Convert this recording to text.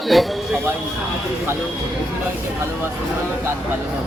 সবাই ভালো অভিনয়কে ভালোবাসলে কাজ ভালো হবে।